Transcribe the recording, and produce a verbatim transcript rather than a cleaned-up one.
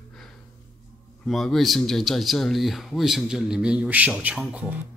那么卫生间在这里，卫生间里面有小窗口。